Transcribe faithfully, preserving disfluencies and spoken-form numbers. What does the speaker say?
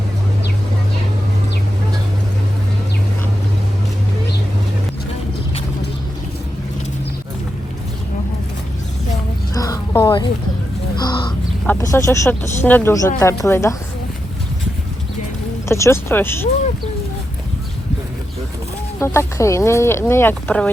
Ой. А пісочок щось не дуже теплий, да? Ти чувствуєш? Ну такий, не, не як.